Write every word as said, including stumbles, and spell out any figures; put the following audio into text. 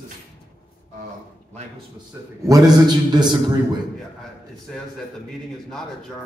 Is uh, language specific. What is it you disagree with? Yeah, I, it says that the meeting is not adjourned.